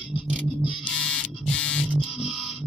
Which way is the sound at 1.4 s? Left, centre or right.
Left.